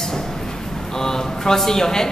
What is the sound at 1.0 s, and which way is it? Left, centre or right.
Speech, centre.